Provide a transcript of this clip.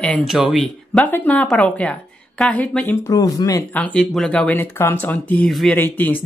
And Joey. Bakit, mga parokya? Kahit may improvement ang Eat Bulaga when it comes on TV ratings.